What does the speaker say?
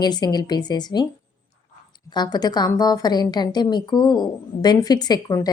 Single పీసెస్వి. కాకపోతే combo offer ఏంటంటే మీకు బెనిఫిట్స్ ఎక్కువ ఉంటాయి.